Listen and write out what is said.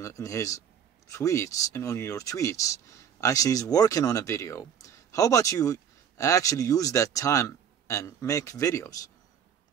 In his tweets and on your tweets, actually he's working on a video. How about you actually use that time and make videos?